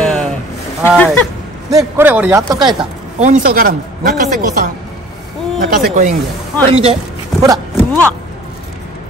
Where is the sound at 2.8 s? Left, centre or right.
Right.